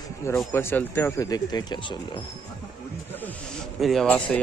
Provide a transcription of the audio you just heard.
ज़रा ऊपर चलते हैं और फिर देखते हैं क्या चल रहा है। मेरी आवाज़ सही।